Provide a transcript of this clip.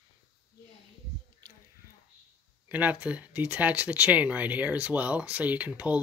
Gonna have to detach the chain right here as well, so you can pull